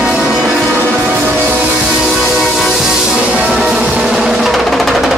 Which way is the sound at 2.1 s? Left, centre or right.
Centre.